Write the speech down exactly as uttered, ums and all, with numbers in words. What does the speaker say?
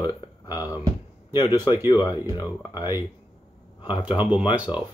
Um, you know, just like you, I, you know, I have to humble myself.